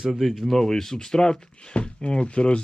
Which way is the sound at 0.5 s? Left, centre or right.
Centre.